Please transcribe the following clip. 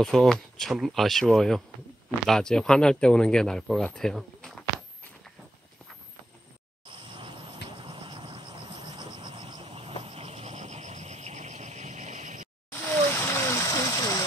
참 아쉬워요. 낮에 환할 때 오는 게 나을 것 같아요.